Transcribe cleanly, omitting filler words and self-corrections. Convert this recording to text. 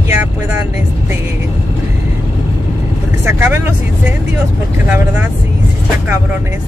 Ya puedan, porque se acaben los incendios, porque la verdad sí está cabrón.